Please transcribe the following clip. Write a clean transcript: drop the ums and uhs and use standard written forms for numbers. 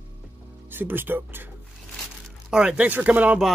Super stoked. All right, thanks for coming on by.